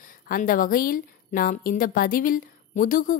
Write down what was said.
அந்த வகையில் நாம் இந்த பதிவில் முதுகு